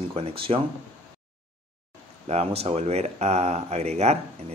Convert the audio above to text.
Conexión. La vamos a volver a agregar. En